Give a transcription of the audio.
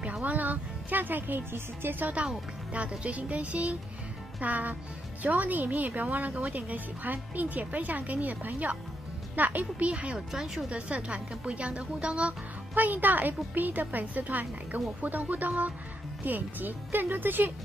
不要忘了哦，这样才可以及时接收到我频道的最新更新。那喜欢我的影片也不要忘了给我点个喜欢，并且分享给你的朋友。那 FB 还有专属的社团跟不一样的互动哦，欢迎到 FB 的粉丝团来跟我互动互动哦。点击更多资讯。